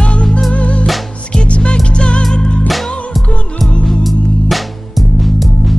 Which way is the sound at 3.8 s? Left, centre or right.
Centre.